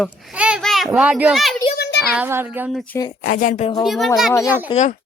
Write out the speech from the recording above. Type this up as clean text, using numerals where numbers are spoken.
એ ભાઈ. વાહ જો. વિડિયો બંધ. આ અમારા ગામનું છે. આજાન ભાઈ હો મોબાઈલ. જો.